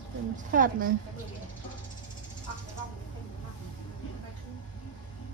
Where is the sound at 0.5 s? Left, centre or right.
Centre.